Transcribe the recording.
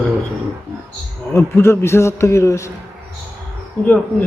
পুজোর বিশেষত্ব কি রয়েছে? পুজোর।